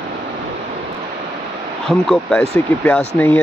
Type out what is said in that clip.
हमको पैसे की प्यास नहीं है।